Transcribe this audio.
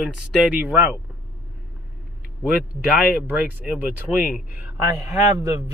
And steady route with diet breaks in between. I have the